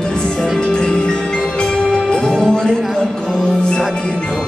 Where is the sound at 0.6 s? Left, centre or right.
Centre.